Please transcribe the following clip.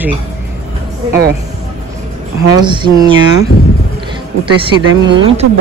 Ó, rosinha. O tecido é muito bom.